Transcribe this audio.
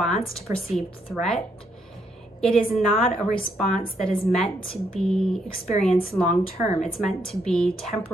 To perceived threat. It is not a response that is meant to be experienced long term. It's meant to be temporary.